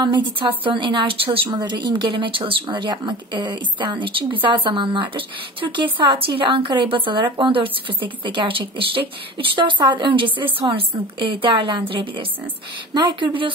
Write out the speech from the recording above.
Meditasyon, enerji çalışmaları, imgeleme çalışmaları yapmak isteyenler için güzel zamanlardır. Türkiye saatiyle Ankara'yı baz alarak 14.08'de gerçekleşecek. 3-4 saat öncesi ve sonrasını değerlendirebilirsiniz. Merkür biliyorsunuz.